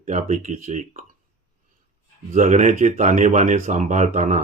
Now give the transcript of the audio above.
त्यापैकीच एक. जगण्याचे ताणेबाणे सांभाळताना.